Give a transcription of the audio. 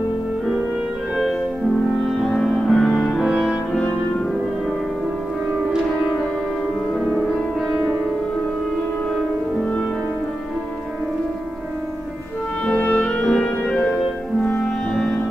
(no speech)